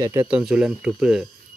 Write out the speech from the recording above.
Ada tonjolan double.